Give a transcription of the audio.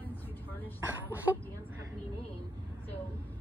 To tarnish the Dance Company name. So.